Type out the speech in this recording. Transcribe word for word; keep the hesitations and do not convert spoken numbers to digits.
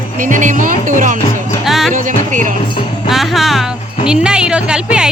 నిన్ననేమో two rounds, ఆ. ఈరోజేమో three rounds. ఆహా, నిన్న ఈరోజు కలిపి.